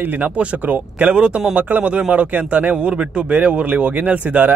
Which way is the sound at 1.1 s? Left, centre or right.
Right.